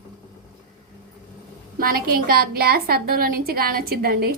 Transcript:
మనకి ఇంకా గ్లాస్ అద్దంలో నుంచి కానొచ్చిద్దండి.